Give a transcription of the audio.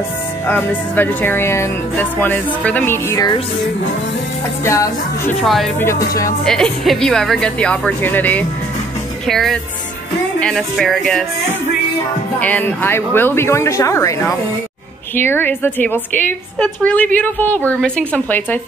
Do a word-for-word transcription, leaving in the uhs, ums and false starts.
Um, this is vegetarian. This one is for the meat eaters. It's gas. You should try it if you get the chance. If you ever get the opportunity. Carrots and asparagus. And I will be going to shower right now. Here is the tablescapes. It's really beautiful. We're missing some plates, I think.